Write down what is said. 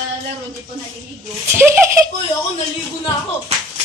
Laro, di pa naliligo. Uy, ako naligo na ako.